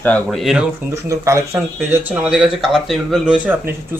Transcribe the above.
টাকা করে। এরকম সুন্দর সুন্দর কালেকশন পেয়ে যাচ্ছেন আমাদের কাছে। কালারটা অ্যাভেলেবেল রয়েছে, আপনি চুজ।